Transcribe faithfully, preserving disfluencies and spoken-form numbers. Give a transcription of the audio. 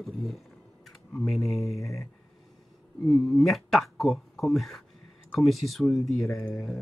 Quindi me ne mi attacco, come, come si suol dire.